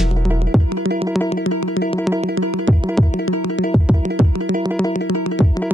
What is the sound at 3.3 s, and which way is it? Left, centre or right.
Music, left.